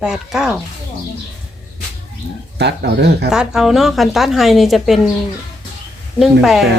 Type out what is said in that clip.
89 ตัดเอาเด้อครับ ตัดเอาเนาะคันตัดให้นี่จะเป็น18